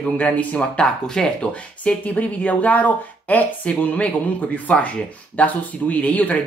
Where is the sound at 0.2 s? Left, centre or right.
Left.